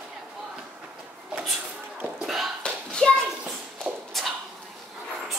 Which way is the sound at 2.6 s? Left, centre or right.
Centre.